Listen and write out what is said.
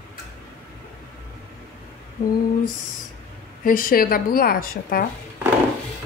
Os recheios da bolacha, tá?